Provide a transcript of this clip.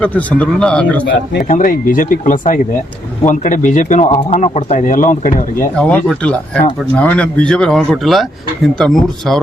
ಈ ಸಂದರ್ಭದಲ್ಲಿ ಆಗ್ರಹಿಸ್ತೇವೆ. ಯಾಕಂದ್ರೆ ಈಗ ಬಿಜೆಪಿ ಪ್ಲಸ್ ಆಗಿದೆ ಒಂದ್ ಕಡೆ, ಬಿಜೆಪಿನೂ ಆಹ್ವಾನ ಕೊಡ್ತಾ ಇದೆ ಎಲ್ಲ ಒಂದ್ ಕಡೆ ಅವರಿಗೆ. ಯಾವಾಗ ಕೊಟ್ಟಿಲ್ಲ, ನಾವೇನು ಬಿಜೆಪಿ ಯಾವಾಗ ಕೊಟ್ಟಿಲ್ಲ. ಇಂಥ 100,000.